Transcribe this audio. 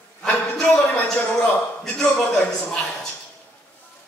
हामी विद्रोह गर्ने मान्छेहरू र विद्रोह गर्दै अहिलेसम्म आएका छौँ।